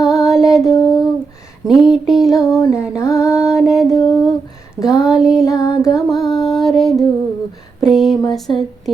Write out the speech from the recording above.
రాలదు, నీటిలోన నానదు, గాలిలాగా మారదు ప్రేమ సత్య.